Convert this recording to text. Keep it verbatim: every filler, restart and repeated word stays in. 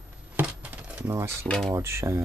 Nice large uh,